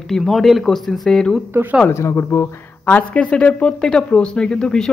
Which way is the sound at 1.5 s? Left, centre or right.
Right.